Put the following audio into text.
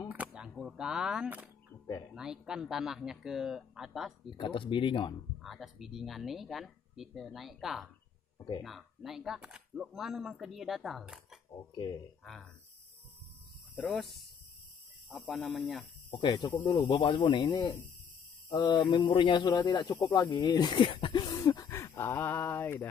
Cangkulkan. Oke. Naikkan tanahnya ke atas gitu. Ke atas bidingan. Atas bidingan nih kan kita naikkan. Oke. Nah, naikkan, lok mana mangke dia datar. Oke. Nah. Terus apa namanya? Oke, cukup dulu Bapak Asbun nih. Ini memorinya sudah tidak cukup lagi. Ai, dah.